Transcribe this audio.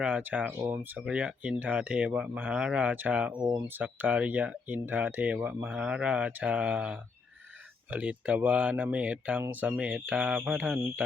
Rājā โอม สักกายะอินทาเทวมหาราชา โอม สักกายะอินทาเทวมหาราชา Pharitvāna mettaṃ samettā bhadantā.